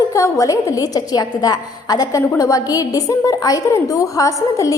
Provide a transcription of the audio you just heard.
ವಲಯದಲ್ಲಿ ಚರ್ಚೆಯಾಗ್ತಿದೆ. ಅದಕ್ಕನುಗುಣವಾಗಿ ಡಿಸೆಂಬರ್ 5ರಂದು ಹಾಸನದಲ್ಲಿ.